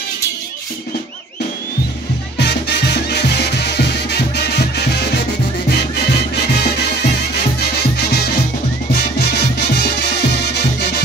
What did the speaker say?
(no speech)